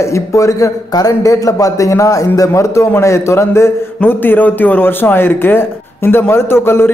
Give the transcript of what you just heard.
இப்போ வரைக்கும் கரண்ட் டேட்ல பார்த்தீங்கன்னா இந்த மருத்துவமனையை திறந்து 121 வருஷம் ஆயிருக்கு. இந்த மருத்துவக் கல்லூரி.